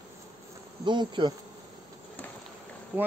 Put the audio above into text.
Donc, pour